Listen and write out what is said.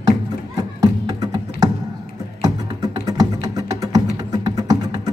(no speech)